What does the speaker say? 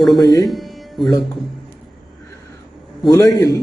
கொடுமையை விளக்கும். உலகில்.